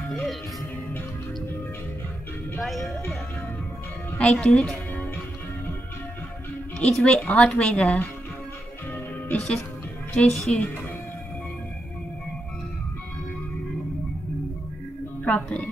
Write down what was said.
Hey dude. It's hot weather. Let's just dress you properly.